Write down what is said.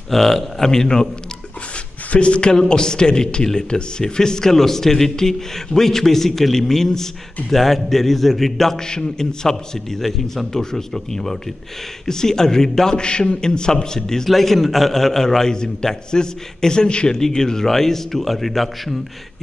I mean, you know, fiscal austerity, let us say. Fiscal austerity, which basically means that there is a reduction in subsidies. I think Santhosh was talking about it. You see, a reduction in subsidies, like a rise in taxes, essentially gives rise to a reduction